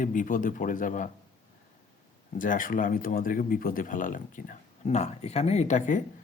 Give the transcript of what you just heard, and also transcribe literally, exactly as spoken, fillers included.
বিপদে পড়ে যাবা যে আসলে আমি তোমাদেরকে বিপদে ফেলালাম কিনা। না, এখানে এটাকে।